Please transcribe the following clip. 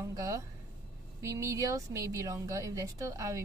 Longer. Remedials may be longer if there still are.